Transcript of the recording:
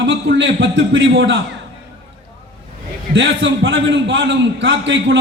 நமக்குள்ளே 10 பிரிவோடா, தேசம் பலவினும் வாழும் காக்கை குலம்.